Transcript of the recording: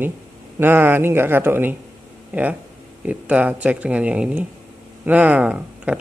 Nah, ini nggak katok nih ya. Kita cek dengan yang ini. Nah,